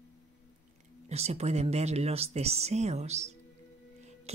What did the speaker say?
No se pueden ver los deseos.